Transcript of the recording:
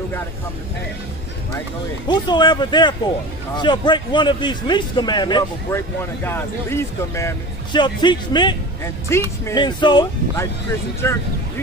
Got to come to pass. Right, go ahead. Whosoever therefore shall break one of these least commandments, whoever break one of God's least commandments, shall teach men, and teach men so, like the Christian church. You